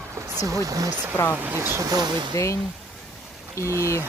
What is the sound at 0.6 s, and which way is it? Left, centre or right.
Speech, right.